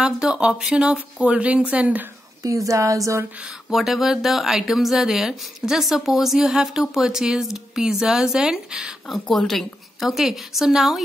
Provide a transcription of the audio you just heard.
The option of cold drinks and pizzas or whatever the items are there. Just suppose you have to purchase pizzas and cold drink. Okay, so now